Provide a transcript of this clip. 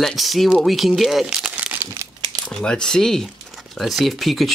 Let's see what we can get. Let's see. Let's see if Pikachu.